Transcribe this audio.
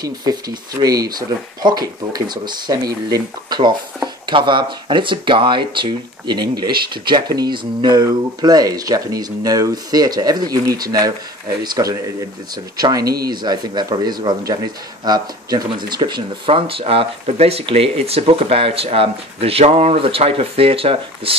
1953 sort of pocketbook in sort of semi-limp cloth cover, and it's a guide to, in English, to Japanese Noh plays, Japanese Noh theatre. Everything you need to know. It's got a sort of Chinese, I think that probably is, rather than Japanese, gentleman's inscription in the front. But basically, it's a book about the genre, the type of theatre, the